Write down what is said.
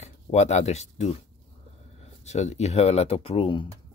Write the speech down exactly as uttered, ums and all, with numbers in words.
what others do. So you have a lot of room.